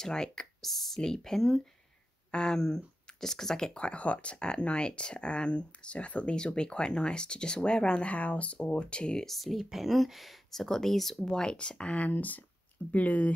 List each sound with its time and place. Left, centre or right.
0.0 s speech: centre
3.7 s speech: left
9.2 s speech: centre
10.5 s speech: centre
11.2 s speech: left
12.0 s speech: left